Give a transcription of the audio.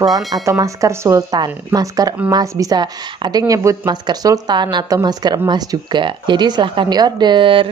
Crown atau masker sultan, masker emas, bisa ada yang nyebut masker sultan atau masker emas juga. Jadi silahkan diorder.